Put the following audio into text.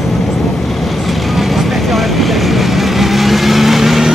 Attenzione.